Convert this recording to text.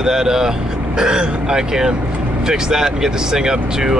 That I can fix that and get this thing up to